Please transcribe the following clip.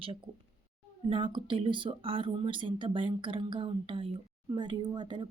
నాకు తెలుసు ఆ రూమర్స్ ఎంత భయంకరంగా ఉంటాయో. మరియు అతను.